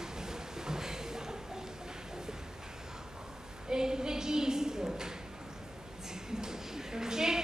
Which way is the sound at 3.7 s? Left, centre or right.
Right.